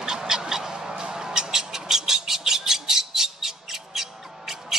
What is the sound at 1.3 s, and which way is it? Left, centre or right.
Squawk, centre.